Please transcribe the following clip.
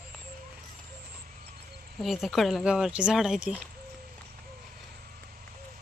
तर इथं कडेला गवारची झाड आहे ती.